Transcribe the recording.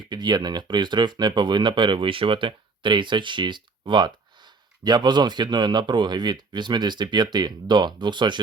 Під'єднаннях пристроїв не повинна перевищувати 36 Вт. Діапазон вхідної напруги від 85 до 260.